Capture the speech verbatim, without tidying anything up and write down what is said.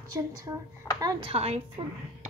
Genta. Now time for.